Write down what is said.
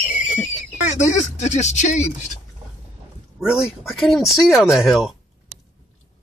They just changed. Really? I can't even see down that hill.